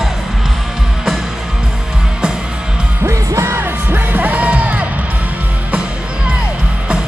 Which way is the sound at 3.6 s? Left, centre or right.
Right.